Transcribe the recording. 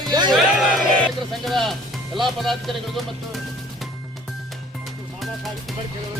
ಸಂಘದ ಎಲ್ಲಾ ಪದಾಧಿಕಾರಿಗಳಿಗೂ ಮತ್ತು ಬಾಬಾ ಸಾಹೇಬ್ ಅಂಬೇಡ್ಕರ್.